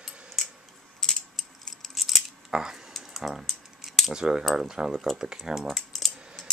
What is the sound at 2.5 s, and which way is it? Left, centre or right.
Cutlery, centre.